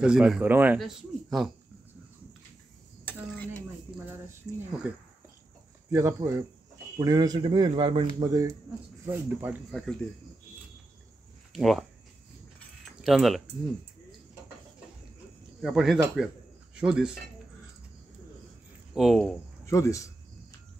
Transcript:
काय कझिन आहे. गरम आहे. रश्मी. हां. नाही माहिती मला, रश्मी नाही. ओके, ती आता पुणे युनिव्हर्सिटीमध्ये एन्व्हायरमेंटमध्ये डिपार्टमेंट फॅकल्टी आहे. वा, छान झालं. हे आपण हे दाखवूयात. Show this. O. Show this.